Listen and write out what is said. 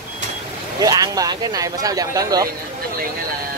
Chứ ăn mà ăn cái này mà sao giảm cân được? Ăn liền hay là.